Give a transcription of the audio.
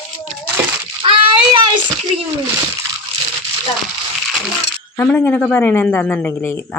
Ice cream. നമ്മളിങ്ങനെയൊക്കെ പറയണത് എന്താണെന്നുണ്ടെങ്കിൽ.